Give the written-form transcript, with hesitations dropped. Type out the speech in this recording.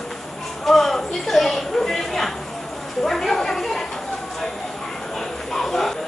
Oh, itu lagi.